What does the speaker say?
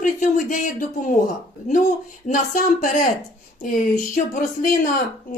При цьому йде як допомога. Ну, насамперед, щоб рослина